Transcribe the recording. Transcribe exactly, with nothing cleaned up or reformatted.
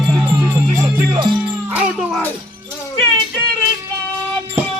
சீக்கிரம், சீக்கிரம், சீக்கிரம். ஆகட்டும் வாய். சீக்கிரம்.